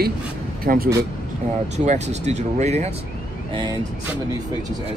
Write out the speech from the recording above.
Comes with a two-axis digital readouts and some of the new features as